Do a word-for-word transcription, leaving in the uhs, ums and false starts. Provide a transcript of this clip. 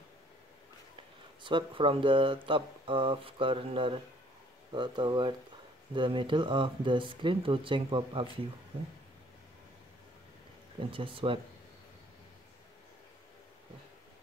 Swipe from the top of corner uh, toward the middle of the screen to change pop-up view. Okay. You can just swipe.